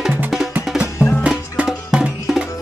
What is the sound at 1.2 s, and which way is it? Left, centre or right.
Music, centre.